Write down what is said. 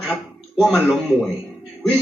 ครับว่ามันล้มมวย